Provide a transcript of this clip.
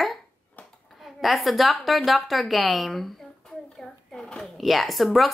That's the doctor, doctor game. Doctor, doctor game. Yeah, so Brooks.